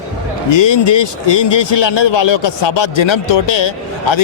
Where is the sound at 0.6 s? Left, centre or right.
Left.